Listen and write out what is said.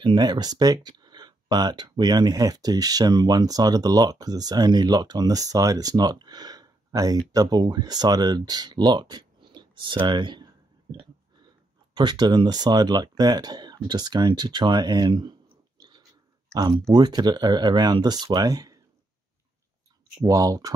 in that respect, but we only have to shim one side of the lock because it's only locked on this side. It's not a double-sided lock. So pushed it in the side like that. I'm just going to try and work it around this way while